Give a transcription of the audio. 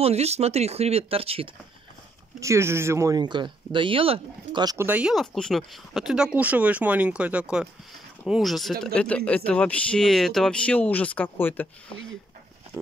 Вон, видишь, смотри, хребет торчит. Че же маленькая? Доела? Кашку доела вкусную? А ты докушиваешь, маленькая такая. Ужас, это вообще ужас какой-то.